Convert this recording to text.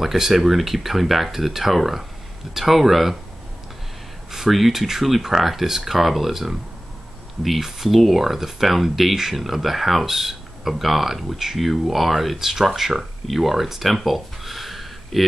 Like I said, we're going to keep coming back to the Torah. The Torah, for you to truly practice Kabbalism, the floor, the foundation of the house of God, which you are its structure, you are its temple,